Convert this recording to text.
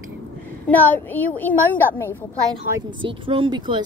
No, he moaned at me for playing hide and seek for him because.